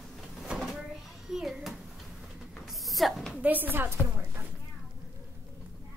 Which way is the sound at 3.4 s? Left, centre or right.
Right.